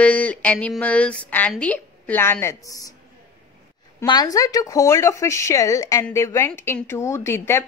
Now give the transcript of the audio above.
Animals and the planets. Manza took hold of his shell and they went into the depth.